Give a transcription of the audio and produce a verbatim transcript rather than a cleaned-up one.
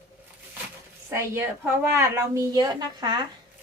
ใส่เยอะเพราะว่าเรามีเยอะนะคะ